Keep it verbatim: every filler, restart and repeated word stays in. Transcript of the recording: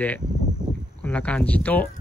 で、こんな感じと。